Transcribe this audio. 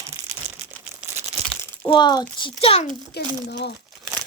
와, 진짜 안 깨진다.